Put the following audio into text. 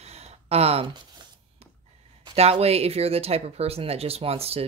That way, if you're the type of person that just wants to